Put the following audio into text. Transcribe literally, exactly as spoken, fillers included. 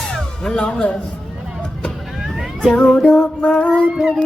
งั้นร้องเลย เจ้าดอกไม้ประดิ